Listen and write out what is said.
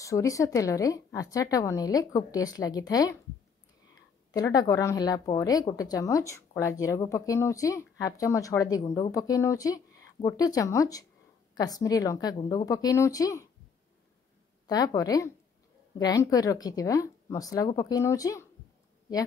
ସୋରିଷ ତେଲରେ ଆଚାରଟା ବନେଇଲେ ଖୁବ୍ ଟେଷ୍ଟ ଲାଗିଥାଏ। ତେଲଟା ଗରମ ହେଲା ପରେ ଗୋଟେ ଚାମଚ କଳା ଜିରାକୁ ପକାଇ ନେଉଛି, ହାଫ୍ ଚାମଚ ହଳଦୀ ଗୁଣ୍ଡକୁ ପକାଇ ନେଉଛି, ଗୋଟେ ଚାମଚ କାଶ୍ମୀରୀ ଲଙ୍କା ଗୁଣ୍ଡକୁ ପକାଇ ନେଉଛି। ତାପରେ ଗ୍ରାଇଣ୍ଡ କରି ରଖିଥିବା ମସଲାକୁ ପକାଇ ନେଉଛି।